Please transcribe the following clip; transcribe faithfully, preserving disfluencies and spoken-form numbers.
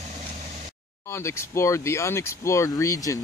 Bond explored the unexplored region.